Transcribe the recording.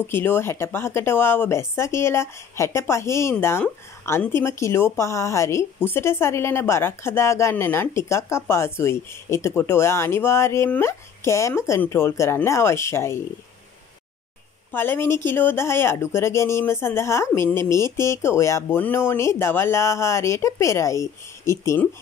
Kilo 65කට ඔයාව බැස්සා කියලා 65 ඉඳන් අන්තිම කිලෝ 5 හරි උසට සරිලන බරක් හදාගන්න නම් ටිකක් අපහසුයි. එතකොට ඔයා අනිවාර්යයෙන්ම කෑම කන්ට්‍රෝල් කරන්න අවශ්‍යයි. පළවෙනි කිලෝ 10 අඩු කර ගැනීම සඳහා මෙන්න මේ තේක ඔයා බොන්න ඕනේ දවල් ආහාරයට පෙරයි. ඉතින්.